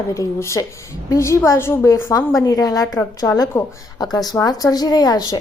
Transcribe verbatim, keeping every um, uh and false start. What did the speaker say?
આવી રહ્યું છે. બીજી બાજુ બેફામ બની રહેલા ટ્રક ચાલકો અકસ્માત સર્જી રહ્યા છે.